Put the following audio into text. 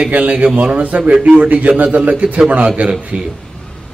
कहने लगे मौलाना साहब एडी वड्डी जन्नत अल्लाह कित्थे बना के रखी है?